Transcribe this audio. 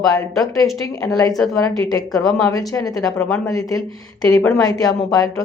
Mobile drug testing analyser દ્વારા detect કરવામાં આવેલ છે અને તેના પ્રમાણમાં લીધેલ તેની પણ માહિતી આ મોબાઈલ ડ્રગ.